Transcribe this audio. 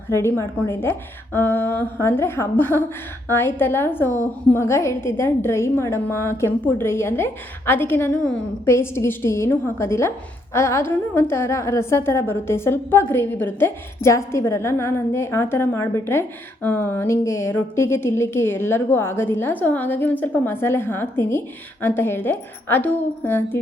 Ready ಮಾಡ್ಕೊಂಡಿದ್ದೆ. ಅಂದರೆ ಹಬ್ಬ ಆಯ್ತಲ್ಲ, ಸೊ ಮಗ ಹೇಳ್ತಿದ್ದ ಡ್ರೈ ಮಾಡಮ್ಮ, ಕೆಂಪು ಡ್ರೈ ಅಂದರೆ ಅದಕ್ಕೆ ನಾನು ಪೇಸ್ಟ್ ಗಿಸ್ಟ್ ಏನೂ ಹಾಕೋದಿಲ್ಲ, ಆದ್ರೂ ಒಂಥರ ರಸ ಥರ ಬರುತ್ತೆ, ಸ್ವಲ್ಪ ಗ್ರೇವಿ ಬರುತ್ತೆ, ಜಾಸ್ತಿ ಬರಲ್ಲ. ನಾನಂದೆ ಆ ಥರ ಮಾಡಿಬಿಟ್ರೆ ನಿನಗೆ ರೊಟ್ಟಿಗೆ ತಿನ್ನಲಿಕ್ಕೆ ಎಲ್ಲರಿಗೂ ಆಗೋದಿಲ್ಲ, ಸೊ ಹಾಗಾಗಿ ಒಂದು ಸ್ವಲ್ಪ ಮಸಾಲೆ ಹಾಕ್ತೀನಿ ಅಂತ ಹೇಳಿದೆ. ಅದು.